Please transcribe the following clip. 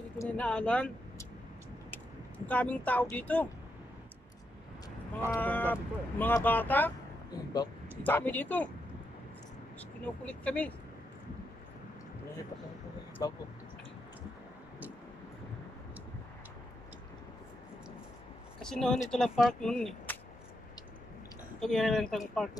Dito na inaalan. Ang daming tao dito. Mga bata. Ang dami dito. Tapos kinukulit kami. Bago. Kasi noon ito lang park noon eh. Itong area lang itong park.